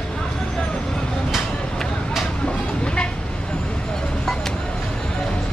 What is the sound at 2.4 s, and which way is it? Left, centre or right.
Vehicle, left.